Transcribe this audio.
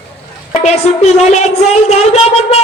सुट्टी झाली, चल जाऊ द्या म्हणलं.